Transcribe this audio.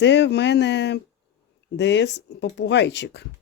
Це в мене ДС Попугайчик.